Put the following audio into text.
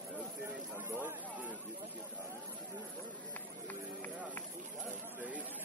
Tienen al 2, tienen 17 años. Y 6.